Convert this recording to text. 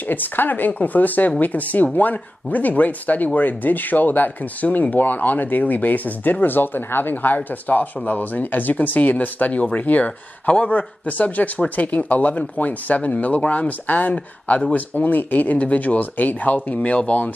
It's kind of inconclusive. We can see one really great study where it did show that consuming boron on a daily basis did result in having higher testosterone levels, and as you can see in this study over here. However, the subjects were taking 11.7 milligrams, and there was only 8 individuals, 8 healthy male volunteers.